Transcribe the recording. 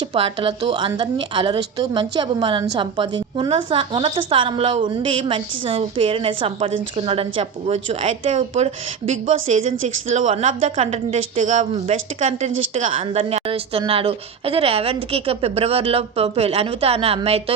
పాటలతో అందరినీ అలరిస్తూ మంచి అభిమానాన్ని సంపాదించి ఉన్నత స్థానంలో ఉండి మంచి పేరుని సంపాదించుకున్నాడని చెప్పవచ్చు. అయితే ఇప్పుడు big boss season 6లో one of the కంటెస్టెంట్గా, best కంటెస్టెంట్గా అందరినీ అలరిస్తున్నాడు. అయితే రేవంత్కి ఇక ఫిబ్రవరిలో అన్విత అనే అమ్మాయితో.